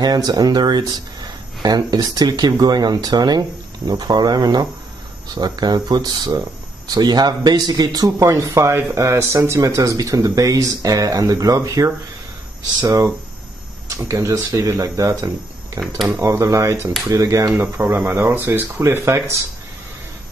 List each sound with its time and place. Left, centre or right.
0.0 s speech: right
17.6 s speech: right